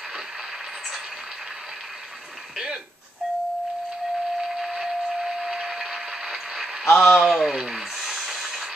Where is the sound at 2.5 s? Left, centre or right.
Centre.